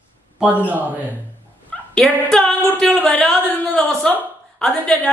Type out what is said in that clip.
16. 8 ആൺകുട്ടികൾ വരാതിരുന്ന ദിവസം അതിന്റെ.